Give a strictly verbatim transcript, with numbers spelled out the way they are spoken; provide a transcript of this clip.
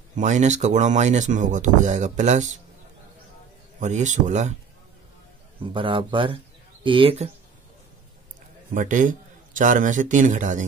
Minus का गुणा minus में होगा तो हो जाएगा प्लस, और ये सोलह बराबर एक बटे चार में से तीन घटा देंगे।